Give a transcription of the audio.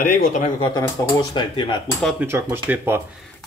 Régóta meg akartam ezt a Holstein témát mutatni, csak most épp a